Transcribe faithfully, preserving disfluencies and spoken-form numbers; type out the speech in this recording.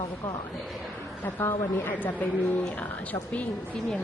องก่อน แล้วก็วันนี้อาจจะไปมีช้อปปิ้งที่เมียง